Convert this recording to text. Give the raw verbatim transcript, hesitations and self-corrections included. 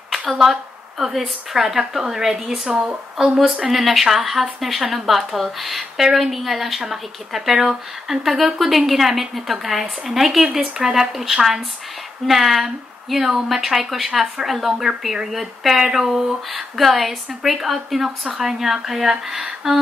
A lot of this product already. So, almost ano na siya, half na siya ng bottle. Pero hindi nga lang siya makikita. Pero, ang tagal ko din ginamit nito, guys. And I gave this product a chance na, you know, matry ko siya for a longer period. Pero, guys, nag-break out din ako sa kanya. Kaya, um,